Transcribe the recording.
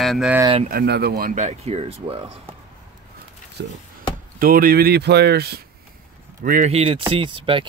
And then another one back here as well. So dual DVD players, rear heated seats back